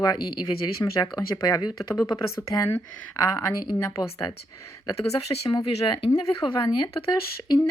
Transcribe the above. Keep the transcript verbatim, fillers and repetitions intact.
I, i wiedzieliśmy, że jak on się pojawił, to to był po prostu ten, a, a nie inna postać. Dlatego zawsze się mówi, że inne wychowanie to też inny